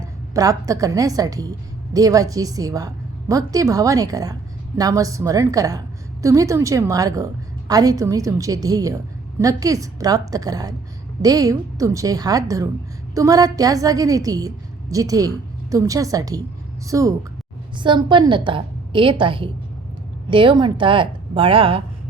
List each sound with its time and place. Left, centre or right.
0.0 s a woman's voice: centre